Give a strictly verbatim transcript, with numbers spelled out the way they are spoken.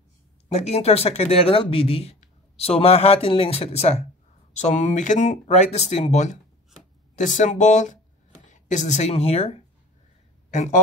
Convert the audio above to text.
Nag-intersect kay diagonal B D. So, mahati nila yung isa't isa. So, we can write the symbol. This symbol is the same here. And